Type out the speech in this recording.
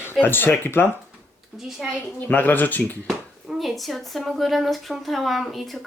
A dzisiaj jaki plan? Dzisiaj nie Nagrać odcinki. Nie, dzisiaj od samego rana sprzątałam i tylko.